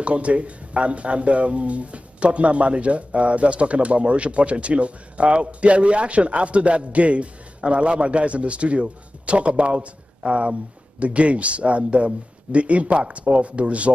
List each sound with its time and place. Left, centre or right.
0.0 s speech: right